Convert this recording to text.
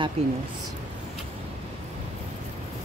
Happiness.